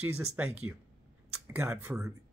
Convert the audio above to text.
Jesus, thank you, God, for